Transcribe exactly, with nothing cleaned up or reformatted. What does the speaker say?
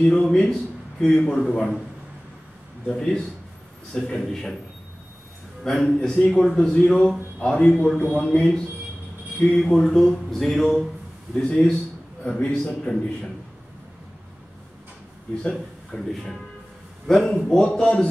Zero means Q equal to one, that is set condition. When S equal to zero, R equal to one means Q equal to zero, this is a reset condition. Reset condition. When both are